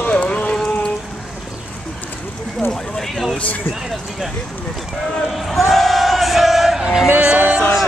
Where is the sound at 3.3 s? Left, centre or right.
Left.